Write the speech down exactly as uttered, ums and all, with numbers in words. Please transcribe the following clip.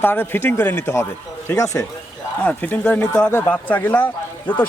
তারে ফিটিং করে নিতে হবে, ঠিক আছে? হ্যাঁ, ফিটিং করে নিতে হবে। বাচ্চাগুলা যেহেতু।